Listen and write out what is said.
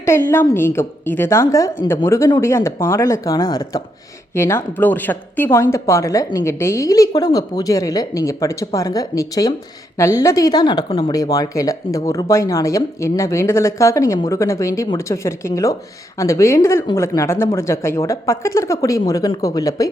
எல்லாம் நீங்கும். இதுதாங்க இந்த முருகனுடைய அந்த பாடலுக்கான அர்த்தம். ஏன்னா இவ்வளோ ஒரு சக்தி வாய்ந்த பாடலை நீங்கள் டெய்லி கூட உங்கள் பூஜை அறையில் நீங்கள் படித்து பாருங்கள். நிச்சயம் நல்லதே தான் நடக்கும் நம்முடைய வாழ்க்கையில். இந்த 1 ரூபாய் நாணயம் என்ன வேண்டுதலுக்காக நீங்கள் முருகனை வேண்டி முடிச்சு வச்சுருக்கீங்களோ அந்த வேண்டுதல் உங்களுக்கு நடந்து முடிஞ்ச கையோட பக்கத்தில் இருக்கக்கூடிய முருகன் கோவிலில் போய்